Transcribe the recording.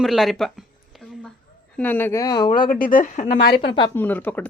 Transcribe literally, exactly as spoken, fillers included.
ಲಾರಿಪ್ಪ ನನಗೆ ಉಳ್ಳಾಗಡ್ಡಿದು ನಮ್ಮ ಮಾರಿಪ್ಪನ ಪಾಪ ಮುನ್ನೂರು ರೂಪಾಯಿ ಕೊಟ್ಟು.